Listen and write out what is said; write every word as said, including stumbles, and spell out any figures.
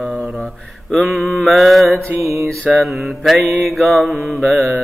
Ümmeti sen peygamber.